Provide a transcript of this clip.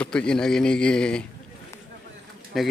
Pyrtuit i na kini ki.